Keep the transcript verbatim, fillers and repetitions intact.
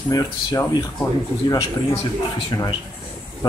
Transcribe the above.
Meio artificial e recorre inclusive à experiência de profissionais.